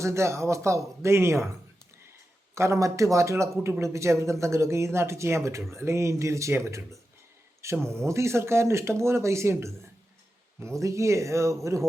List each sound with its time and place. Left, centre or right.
0.0 s speech: right
2.6 s speech: right